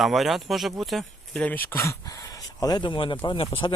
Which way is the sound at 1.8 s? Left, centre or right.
Left.